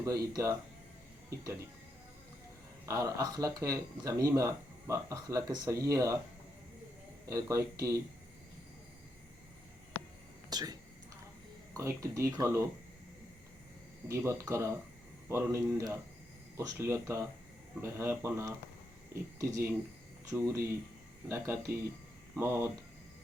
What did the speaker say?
ইতা ইত্যাদি। আর আখলাকে জামিমা বা আখলাকে সাইয়্যা এর কয়েকটি দিক হলো গীবত করা, পরনিন্দা, অশ্লীলতা, বেহায়াপনা, ইফটিজিং, চুরি, ডাকাতি, মদ।